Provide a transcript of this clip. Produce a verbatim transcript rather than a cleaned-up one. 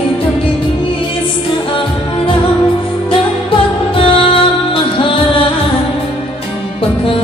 Tamis na araw ng pagmamahalan. Pagka